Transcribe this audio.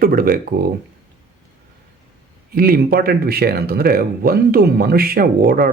ಬಿಡಬೇಕು. ಇಲ್ಲಿ ಇಂಪಾರ್ಟೆಂಟ್ ವಿಷಯ ಏನಂತಂದರೆ, ಒಂದು ಮನುಷ್ಯ ಓಡಾಡೋ.